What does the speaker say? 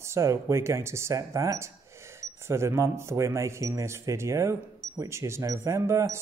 So we're going to set that for the month we're making this video, which is November.